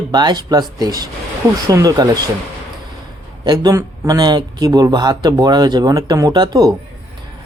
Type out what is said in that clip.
22 plus 23। খুব সুন্দর collection, একদম মানে কি বলবো, হাতটা ভরা হয়ে যাবে, অনেকটা মোটা তো।